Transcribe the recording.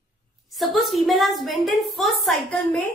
Suppose female has went in first cycle में।